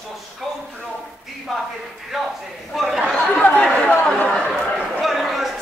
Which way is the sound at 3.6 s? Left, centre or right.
Centre.